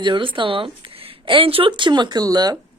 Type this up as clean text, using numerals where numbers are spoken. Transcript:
Ediyoruz, tamam. En çok kim akıllı?